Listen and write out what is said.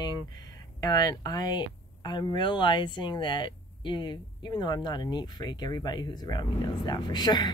And I'm realizing that even though I'm not a neat freak, everybody who's around me knows that for sure.